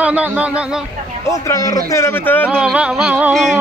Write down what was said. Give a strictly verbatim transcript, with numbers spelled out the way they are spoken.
No, no, no, no, no. Otra garrotera me está dando. No, va, va, va, va.